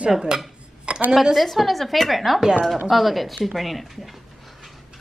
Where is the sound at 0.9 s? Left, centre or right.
Right.